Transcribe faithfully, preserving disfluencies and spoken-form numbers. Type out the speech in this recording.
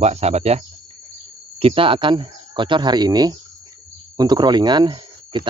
Sahabat ya. Kita akan kocor hari ini. Untuk rollingan kita.